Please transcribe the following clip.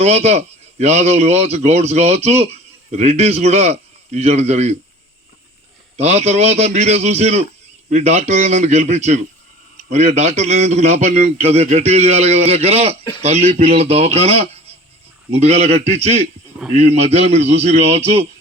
తర్వాత యాదవులు కావచ్చు, గౌడ్స్ కావచ్చు, రెడ్డీస్ కూడా ఇవ్వడం జరిగింది. ఆ తర్వాత మీరే చూసారు, మీ డాక్టర్గా నన్ను గెలిపించారు. మరి ఆ డాక్టర్ లేనందుకు నా పని నేను గట్టిగా చేయాలి కదా. దగ్గర తల్లి పిల్లల దవాఖానా ముందుగాల కట్టించి ఈ మధ్యలో మీరు చూసి కావచ్చు.